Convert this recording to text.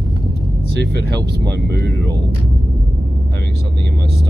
See if it helps my mood at all, having something in my stomach.